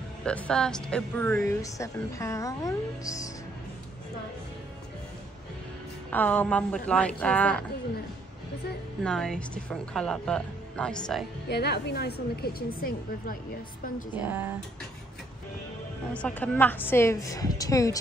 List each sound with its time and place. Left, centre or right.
0.2 s speech: centre
6.0 s a woman's voice: centre
9.0 s a woman's voice: centre
11.4 s a woman's voice: left
14.1 s speech: centre
16.1 s speech: centre